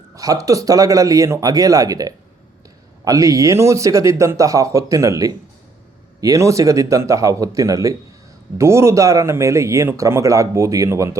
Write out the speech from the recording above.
10 ಸ್ಥಳಗಳಲ್ಲಿ ಏನು ಅಗೆಯಲಾಗಿದೆ, ಅಲ್ಲಿ ಏನೂ ಸಿಗದಿದ್ದಂತಹ ಹೊತ್ತಿನಲ್ಲಿ ದೂರುದಾರನ ಮೇಲೆ ಏನು ಕ್ರಮಗಳಾಗ್ಬೋದು ಎನ್ನುವಂಥದ್ದು.